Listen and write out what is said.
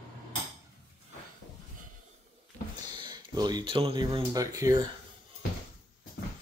Little utility room back here.